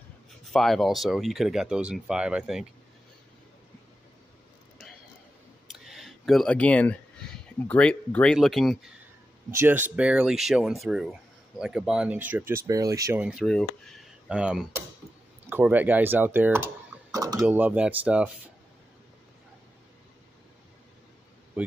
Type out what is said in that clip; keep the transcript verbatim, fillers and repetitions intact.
Five also. You could have got those in five, I think. Good again, great, great looking, just barely showing through, like a bonding strip, just barely showing through. Um, Corvette guys out there, you'll love that stuff. We